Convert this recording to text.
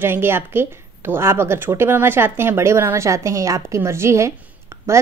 जाएंगे आपके। तो आप अगर छोटे बनाना चाहते हैं, बड़े बनाना चाहते हैं, आपकी मर्जी है। बस।